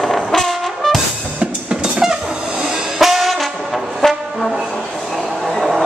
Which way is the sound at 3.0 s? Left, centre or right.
Centre.